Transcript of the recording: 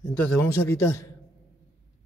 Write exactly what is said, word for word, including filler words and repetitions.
Entonces vamos a quitar.